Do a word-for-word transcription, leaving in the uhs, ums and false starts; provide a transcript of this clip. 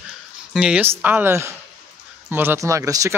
Nie jest, ale można to nagrać. Ciekawe.